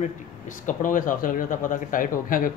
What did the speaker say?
इस कपड़ों के हिसाब से लग जाता पता कि टाइट हो गया कि।